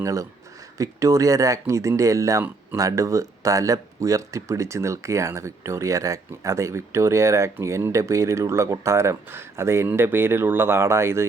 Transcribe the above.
Victoria രാജ്ഞി ഇതിന്റെ എല്ലാം നടുവ് തല ഉയർത്തിപ്പിടിച്ച് നിൽക്കുകയാണ് വിക്ടോറിയ രാജ്ഞി. അതെ, വിക്ടോറിയ രാജ്ഞി, എന്റെ പേരിലുള്ള കൊട്ടാരം, അതെ, എന്റെ പേരിലുള്ളതാടാ ഇത്.